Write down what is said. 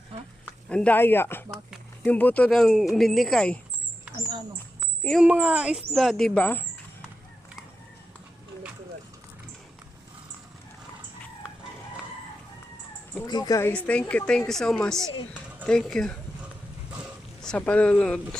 Ang daya. Bakit? Yung buto ng binigay. Ano? Yung mga isda, di ba? Okay guys, thank you so much. Thank you sa panonood.